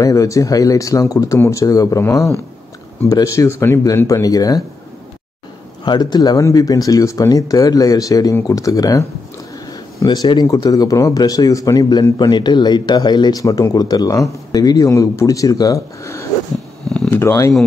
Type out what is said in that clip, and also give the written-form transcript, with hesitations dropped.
இதை வச்சு ஹைலைட்ஸ்லாம் கொடுத்து முடிச்சதுக்கப்புறமா ப்ரஷ் யூஸ் பண்ணி பிளெண்ட் பண்ணிக்கிறேன். அடுத்து 11B pencil use பண்ணி third layer shading கொடுத்துக்கிறேன். இந்த ஷேடிங் கொடுத்ததுக்கப்புறமா ப்ரஷ்ஷை யூஸ் பண்ணி பிளெண்ட் பண்ணிவிட்டு லைட்டாக ஹைலைட்ஸ் மட்டும் கொடுத்துடலாம். இந்த வீடியோ உங்களுக்கு பிடிச்சிருக்கா, ட்ராயிங்?